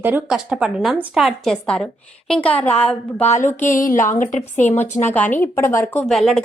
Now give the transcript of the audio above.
ఇద్దరు కష్టపడడం స్టార్ట్ చేస్తారు. ఇంకా బాలుకి లాంగ్ ట్రిప్స్ ఏమొచ్చినా కానీ ఇప్పటి వరకు వెళ్ళడు.